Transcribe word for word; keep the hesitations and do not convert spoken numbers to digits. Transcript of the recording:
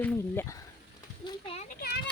ഇല്ല.